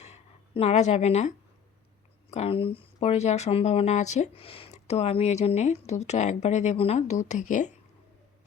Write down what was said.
নাড়া যাবে না, কারণ পড়ে যাওয়ার সম্ভাবনা আছে। তো আমি এই জন্যে দুধটা একবারে দেবো না, 2 থেকে।